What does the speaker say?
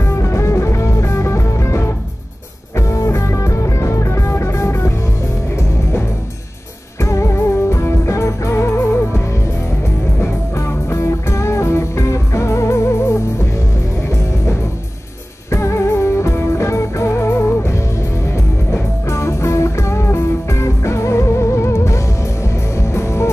(no speech)